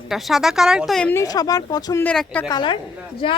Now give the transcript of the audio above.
সাদা কালার তো এমনি সবার পছন্দের একটা কালার। যা।